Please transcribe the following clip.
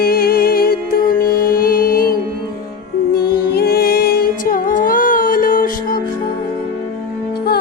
তুমি নিয়ে চলো সখা।